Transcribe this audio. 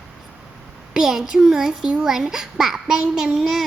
เปลี่ยนชุดนอนสีหวานปะแป้งเต็มหน้า